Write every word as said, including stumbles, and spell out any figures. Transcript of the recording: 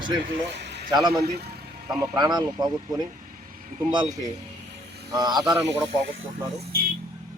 యాక్సిడెంట్లో చాలామంది తమ ప్రాణాలను పోగొట్టుకొని కుటుంబాలకి ఆ, ఆధారాన్ని కూడా పోగొట్టుకుంటున్నారు.